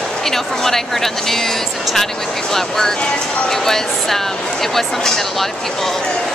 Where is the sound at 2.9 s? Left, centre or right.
Centre.